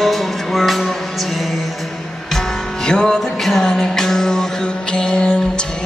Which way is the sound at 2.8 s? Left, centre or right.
Centre.